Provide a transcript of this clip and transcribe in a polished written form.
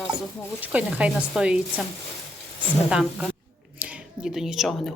Молочко, і нехай настоюється сметанка. Діду нічого не.